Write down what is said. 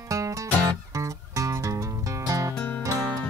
(no speech)